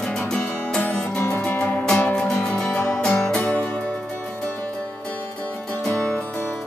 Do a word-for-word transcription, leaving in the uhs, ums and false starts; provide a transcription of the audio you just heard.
(no speech)